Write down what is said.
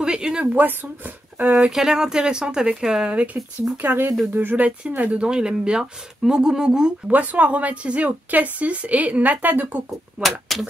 Trouvé une boisson qui a l'air intéressante avec les petits bouts carrés de gelatine là dedans, il aime bien. Mogu Mogu, boisson aromatisée au cassis et nata de coco. Voilà, donc.